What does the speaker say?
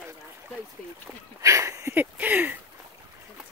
Slow speed.